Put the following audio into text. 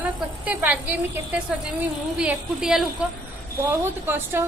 କେତେ ବାଗେଇମି, କେତେ ସଜେଇମି, ମୁଁ ବି ଏକୁଟିଆ ଲୋକ, ବହୁତ କଷ୍ଟ।